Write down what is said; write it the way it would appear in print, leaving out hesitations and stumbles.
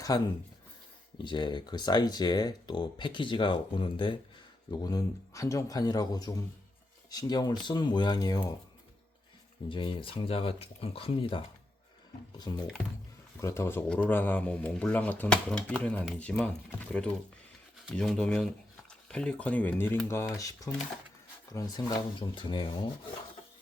한 이제 그 사이즈의 또 패키지가 오는데 요거는 한정판이라고 좀 신경을 쓴 모양이에요. 굉장히 상자가 조금 큽니다. 무슨 뭐 그렇다고 해서 오로라나 뭐 몽블랑 같은 그런 필은 아니지만 그래도 이 정도면 펠리컨이 웬일인가 싶은 그런 생각은 좀 드네요.